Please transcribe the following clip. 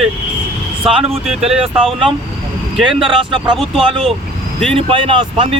సానుభూతి తెలియజేస్తా ఉన్నాం. కేంద్ర రాష్ట్ర ప్రభుత్వాలు దీనిపైన స్పందించాలి.